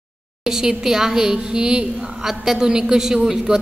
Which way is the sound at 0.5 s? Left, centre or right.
Centre.